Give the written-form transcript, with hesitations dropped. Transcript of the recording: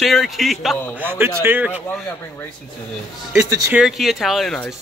Cherokee. Whoa, why we got to bring race into this? It's the Cherokee Italianized.